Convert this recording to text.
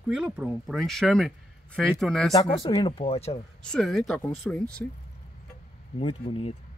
Tranquilo para um enxame feito nessa. Tá construindo o pote, ó. Sim, tá construindo, sim. Muito bonito.